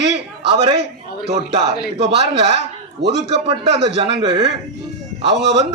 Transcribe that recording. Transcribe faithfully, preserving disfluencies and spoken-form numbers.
அவரை தொட்டார். இப்ப பாருங்க, ஒதுக்கப்பட்ட அந்த ஜனங்கள் அவங்க வந்து.